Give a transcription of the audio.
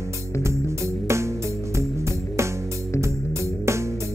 (no speech)